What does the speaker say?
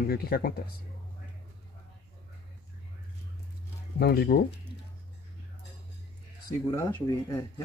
Vamos ver o que que acontece. Não ligou. Segurar, deixa eu ver. É,